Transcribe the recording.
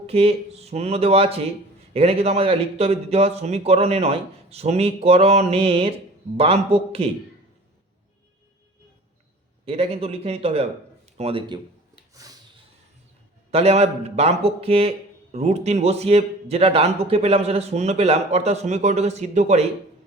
পক্ষে শূন্য দেওয়া আছে। এখানে কিন্তু আমাদের লিখতে হবে দ্বিতীয় সমীকরণে নয়, সমীকরণের বাম পক্ষে। এটা কিন্তু লিখে নিতে হবে তোমাদেরকেও। তাহলে আমরা বাম পক্ষে √3 বসিয়ে যেটা ডান পক্ষে পেলাম সেটা শূন্য পেলাম, অর্থাৎ সমীকরণটাকে সিদ্ধ করে।